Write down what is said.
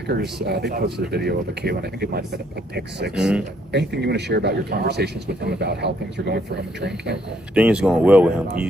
Packers, they posted a video of Akalon. I think it might have been a pick six. Anything you want to share about your conversations with him about how things are going for him in training camp? Things going well with him.